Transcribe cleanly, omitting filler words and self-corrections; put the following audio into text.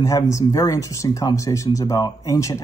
Having some very interesting conversations about ancient